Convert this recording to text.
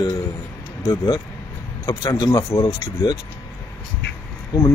بابار، تهبط عند النافوره وسط البلاد ومن.